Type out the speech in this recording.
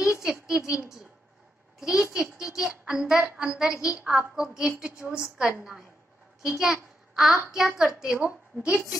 350 win किए, 350 के अंदर अंदर ही आपको गिफ्ट चूज करना है, ठीक है। आप क्या करते हो, गिफ्ट।